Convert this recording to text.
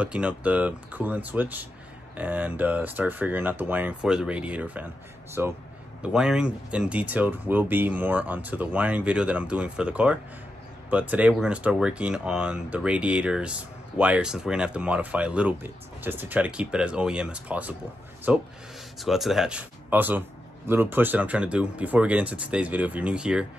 Hooking up the coolant switch and start figuring out the wiring for the radiator fan. So the wiring in detailed will be more onto the wiring video that I'm doing for the car. But today we're gonna start working on the radiator's wire, since we're gonna have to modify a little bit just to try to keep it as OEM as possible. So let's go out to the hatch. Also, little push that I'm trying to do before we get into today's video, if you're new here,